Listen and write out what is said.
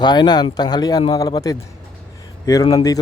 Kain na, ang tanghalian mga kalapatid. Pero nandito.